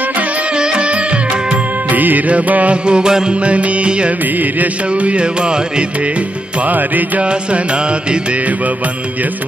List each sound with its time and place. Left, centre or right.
0.6 s music: right
1.9 s music: right
2.7 s music: right
3.4 s music: right
4.4 s music: right
6.6 s music: right
7.2 s music: right